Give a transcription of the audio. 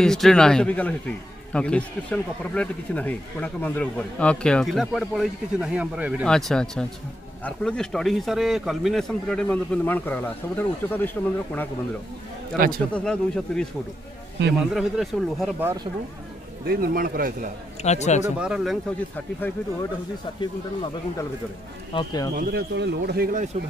History ନାହିଁ। Philosophical history. ଇନସ୍କ୍ରିପସନ, କପର plate କିଛି ନାହିଁ କୋଣାର୍କ ମନ୍ଦିର ଉପରେ। ଥିଲା, କୁଆଡ଼େ ପଳେଇଛି, କିଛି ନାହିଁ ଆମର ଏଭିଡେନ୍ସ। ଆଚ୍ଛା ଆଚ୍ଛା ଆଚ୍ଛା ଆର୍କୋଲୋଜି ଷ୍ଟଡି ହିସାବରେ କଲମିନେସନ ପିରିୟଡ଼ ମନ୍ଦିରକୁ ନିର୍ମାଣ କରାଗଲା। ସବୁଠାରୁ ଉଚ୍ଚତା ବିଶିଷ୍ଟ ମନ୍ଦିର କୋଣାର୍କ ମନ୍ଦିର। ଏହାର ଉଚ୍ଚତା ଥିଲା 230 ଫୁଟ। ଏ ମନ୍ଦିର ଭିତରେ ସବୁ ଲୁହାର ବାର ସବୁ ଦେଇ ନିର୍ମାଣ କରାଯାଇଥିଲା। ଗୋଟେ ବାର ଲେନ୍ଥ ହେଉଛି 35 ଫିଟ୍, ୱେଟ୍ ହେଉଛି 60 କୁଇଣ୍ଟାଲ 90 କୁଇଣ୍ଟାଲ ଭିତରେ। ମନ୍ଦିର ଯେତେବେଳେ ଲୋଡ୍ ହେଇଗଲା, ଏସବୁ।